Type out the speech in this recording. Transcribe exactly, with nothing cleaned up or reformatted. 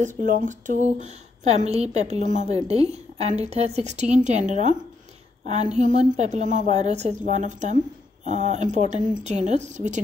This belongs to family Papillomaviridae and it has sixteen genera, and human papilloma virus is one of them, uh, important genus which.